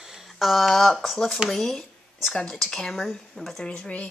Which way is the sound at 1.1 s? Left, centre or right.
Centre.